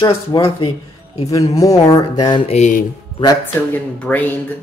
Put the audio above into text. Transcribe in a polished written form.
Trustworthy even more than a reptilian-brained